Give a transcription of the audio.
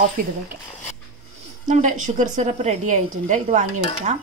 Of ചെയ്ത് വയ്ക്കാം. നമ്മുടെ sugar syrup ready ആയിട്ടുണ്ട്. ഇത് വാങ്ങി വെക്കാം.